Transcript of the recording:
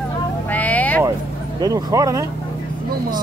É. Olha, ele não chora, né? Não.